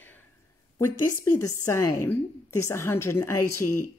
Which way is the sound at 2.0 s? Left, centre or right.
Centre.